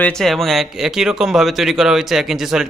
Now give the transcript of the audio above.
রয়েছে এবং একই রকমভাবে তৈরি করা হয়েছে 1 ইঞ্চি সলিড।